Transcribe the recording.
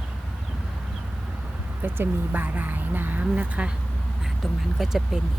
ก็จะมีบารายน้ำนะคะ ตรงนั้นก็จะเป็น